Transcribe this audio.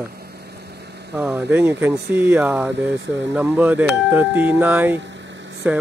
Then you can see there's a number there, 39.